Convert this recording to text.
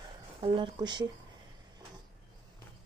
আল্লাহর খুশি।